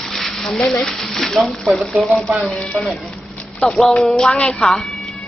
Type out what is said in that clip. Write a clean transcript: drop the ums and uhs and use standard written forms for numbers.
ทำได้ไหม ลองเปิดประตูกว้างๆก็หน่อย ตกลงว่าไงคะ?